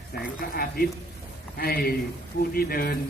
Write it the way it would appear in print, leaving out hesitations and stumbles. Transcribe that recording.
แสงพระอาทิตย์ให้ผู้ที่เดิน